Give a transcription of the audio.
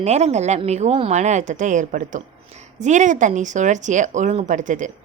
நேரங்களில் மிகவும் மன அழுத்தத்தை ஏற்படுத்தும். ஜீரக தண்ணி சுழற்சியை ஒழுங்குபடுத்துது.